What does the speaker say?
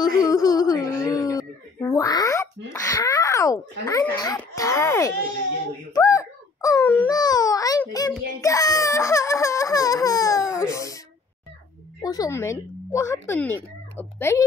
What? How? I'm not dead. But oh no, I am ghost. What's up, man? What happening? A very